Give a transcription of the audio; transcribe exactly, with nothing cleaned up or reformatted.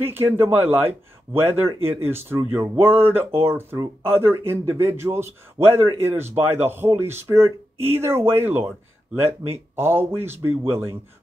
Speak into my life, whether it is through your word or through other individuals, whether it is by the Holy Spirit, either way, Lord, let me always be willing.